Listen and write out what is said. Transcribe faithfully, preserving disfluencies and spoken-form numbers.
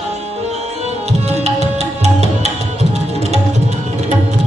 (no speech)